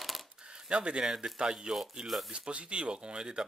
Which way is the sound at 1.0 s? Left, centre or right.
Centre.